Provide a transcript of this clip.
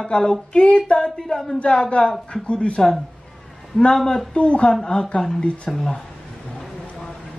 Kalau kita tidak menjaga kekudusan, nama Tuhan akan dicela.